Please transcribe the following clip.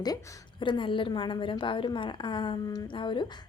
ഒരു നല്ലൊരു മണം വരും. അപ്പോൾ ആ ഒരു.